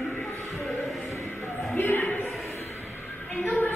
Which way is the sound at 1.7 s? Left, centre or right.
Left.